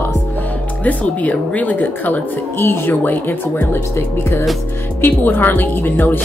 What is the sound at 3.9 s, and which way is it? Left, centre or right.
Music, left.